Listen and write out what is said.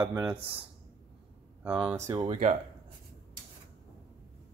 Minutes. Let's see what we got.